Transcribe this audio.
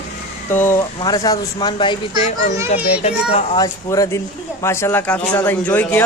तो हमारे साथ उस्मान भाई भी थे और उनका बेटा भी था। आज पूरा दिन माशाल्लाह काफ़ी ज़्यादा इंजॉय किया।